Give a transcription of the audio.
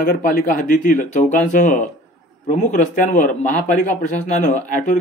नगरपालिका हद्दीतील चौकांसह प्रमुख रस्त्यांवर महापालिका प्रशासनानं ऑटो.